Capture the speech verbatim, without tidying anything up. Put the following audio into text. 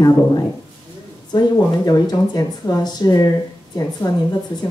Metabolite. 所以我们有一种检测是检测您的雌性。